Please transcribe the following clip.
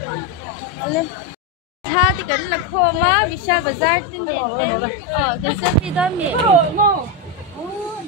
Ale. Thla te kan la khawm a Vishal Bazar te nen te aw kan selfie dawn mi.